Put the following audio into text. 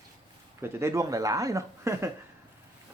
เพื่อจะได้ด้วงหลายๆเนาะ